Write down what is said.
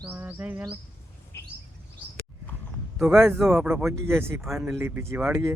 તો જઈ વહેલો. તો ગાઈસ, જો આપણે પહોંચી ગયા છીએ ફાઇનલી બીજી વાડીએ.